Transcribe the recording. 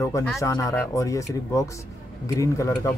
का निशान आ रहा है और ये सिर्फ box green colour का।